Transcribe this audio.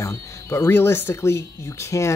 But realistically, you can.